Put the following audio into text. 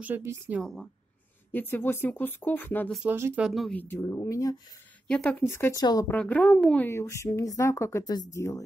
Уже объясняла. Эти 8 кусков надо сложить в одно видео. У меня... Я так не скачала программу и, в общем, не знаю, как это сделать.